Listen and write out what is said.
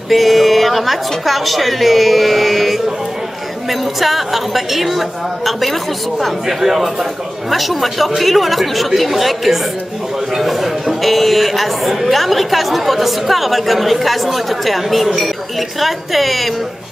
ברמת סוכר של ממוצע 40% סוכר. משהו מתוק, כאילו אנחנו שותים רכז. אז גם ריכזנו פה את הסוכר, אבל גם ריכזנו את הטעמים. לקראת.